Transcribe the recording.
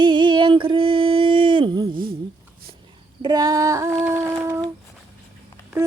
ยงคลื่น ราว